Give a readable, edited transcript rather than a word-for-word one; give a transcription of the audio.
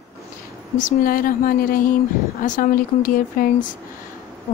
बिस्मिल्लाहिर्रहमानिर्रहीम। अस्सलाम वालेकुम डियर फ्रेंड्स।